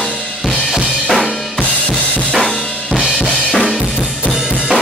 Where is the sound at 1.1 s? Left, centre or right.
Centre.